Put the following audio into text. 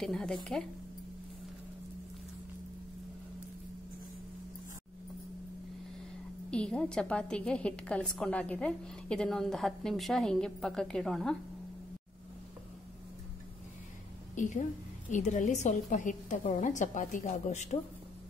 ಅದಕ್ಕೆ. ಈಗ ಚಪಾತಿಗೆ ಹಿಟ್ಟು ಕಲಿಸ್ಕೊಂಡಾಗಿದೆ. ಇದನ್ನೊಂದು 10 ನಿಮಿಷ ಹಿಂಗೆ ಪಕ್ಕಕ್ಕಿಡೋಣ. ಈಗ ಇದರಲ್ಲಿ ಸ್ವಲ್ಪ ಹಿಟ್ಟು ತಗೊಳ್ಳೋಣ ಚಪಾತಿಗಾಗೋಷ್ಟು.